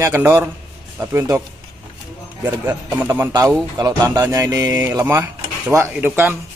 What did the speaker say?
Kendor, tapi untuk biar teman-teman tahu kalau tandanya ini lemah, coba hidupkan.